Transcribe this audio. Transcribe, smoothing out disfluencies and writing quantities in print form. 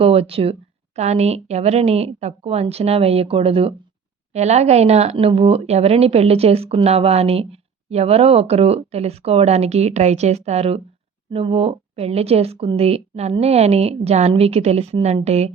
వచ్చు, కానీ ఎవరిని తక్కువ అంచనా వేయకూడదు. ఎలాగైనా నువ్వు ఎవరిని పెళ్లి చేసుకున్నావా అని ఎవరో ఒకరు తెలుసుకోవడానికి ట్రై చేస్తారు. నువ్వు పెళ్లి చేసుకుంది నన్నే అని జాన్వీకి తెలిసిందంటే.